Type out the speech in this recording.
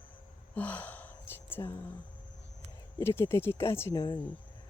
아, 진짜 이렇게 되기까지는.